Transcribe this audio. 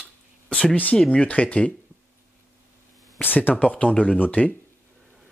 Celui-ci est mieux traité, c'est important de le noter.